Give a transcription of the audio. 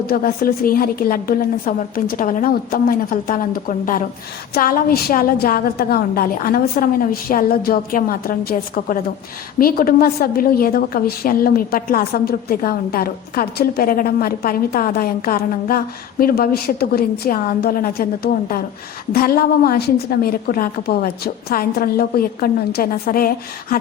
ఉద్యోగస్తులు శ్రీహరికి లడ్డూలను సమర్పించడం వలన ఉత్తమమైన ఫలితాలు అందుకుంటారు. చాలా విషయాల్లో జాగ్రత్తగా ఉండాలి. అనవసరమైన విషయాల్లో జోక్యం మాత్రం చేసుకోకూడదు. మీ కుటుంబ సభ్యులు ఏదో ఒక విషయంలో మీ పట్ల అసంతృప్తిగా ఉంటారు. ఖర్చులు పెరగడం మరియు పరిమిత ఆదాయం కారణంగా మీరు భవిష్యత్తు గురించి ఆందోళన చెందుతూ ఉంటారు. ధనలాభం ఆశించిన మేరకు రాకపోవచ్చు. సాయంత్రంలోపు ఎక్కడి నుంచైనా సరే.